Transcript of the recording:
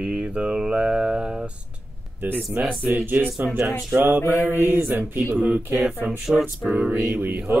Be the last. This message is from Giant Strawberries and people who care from Short's Brewery. We hope.